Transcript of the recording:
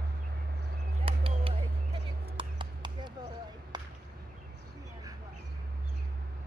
Good boy. Come here. Good boy. Yeah, you are.